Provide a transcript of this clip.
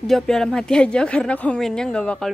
Jawab dalam hati aja karena komennya nggak bakal.